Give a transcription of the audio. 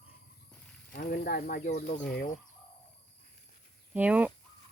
หาเงินได้มาโยนลงเหว เหว